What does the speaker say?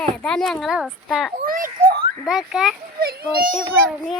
ഇതാണ് ഞങ്ങളെ അവസ്ഥ. ഇതൊക്കെ പൊട്ടി പൊളിഞ്ഞ്.